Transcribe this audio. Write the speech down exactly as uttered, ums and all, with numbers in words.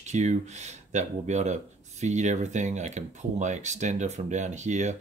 Q that will be able to feed everything. I can pull my extender from down here.